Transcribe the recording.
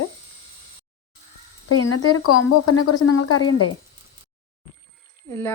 അപ്പോൾ ഇന്നത്തെ ഒരു കോംബോ ഓഫറിനെ കുറിച്ച് നിങ്ങൾക്ക് അറിയണ്ടേ? എല്ലാ.